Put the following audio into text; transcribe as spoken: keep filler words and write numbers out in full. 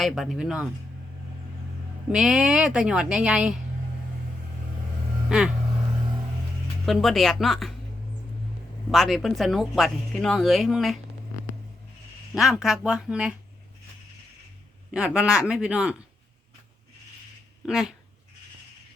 บัดนี้พี่น้อง แม่ตะหยอดใหญ่ๆ อ่ะ เพิ่นบ่แดดเนาะ บาดนี้เพิ่นสนุกบาดนี้พี่น้องเอ๋ยมึงแน่ งามคักบ่มึงแน่ ยอดบะละไหมพี่น้อง แน่